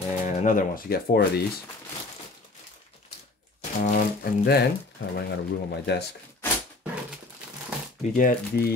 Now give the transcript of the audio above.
And another one, so you get 4 of these. And then, kind of running out of room on my desk, we get the